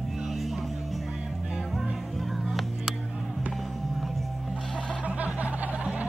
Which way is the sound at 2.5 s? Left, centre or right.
Centre.